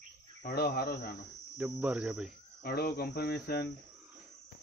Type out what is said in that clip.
અડો હારો છે આનો. જબ્બર છે ભાઈ. અડો કન્ફર્મેશન.